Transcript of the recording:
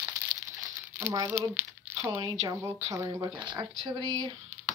A My Little Pony Jumbo coloring book activity.